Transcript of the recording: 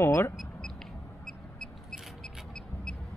More.